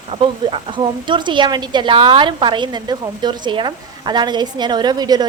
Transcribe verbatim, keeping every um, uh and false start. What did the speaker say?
അപ്പോൾ home tour ചെയ്യാൻ വേണ്ടിയിട്ട് എല്ലാവരും പറയുന്നുണ്ട്, ഹോം ടൂർ ചെയ്യണം. അതാണ് ഗൈസ് ഞാൻ ഓരോ വീഡിയോയിലും.